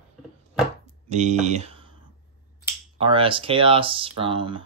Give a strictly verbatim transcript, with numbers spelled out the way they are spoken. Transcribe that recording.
The R S Chaos from